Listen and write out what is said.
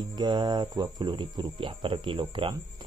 Hingga Rp20.000 per kilogram.